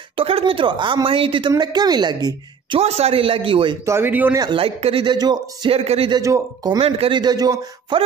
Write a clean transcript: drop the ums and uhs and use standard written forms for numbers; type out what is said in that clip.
તો ખેડૂત મિત્રો, આ માહિતી તમને કેવી લાગી? જો સારી લાગી હોય તો આ વિડીયોને લાઇક કરી દેજો, શેર કરી દેજો, કોમેન્ટ કરી દેજો. ફરી.